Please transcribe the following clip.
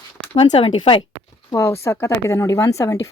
175. Wow, ಸಖತ್ತಾಗಿದೆ ನೋಡಿ. 175.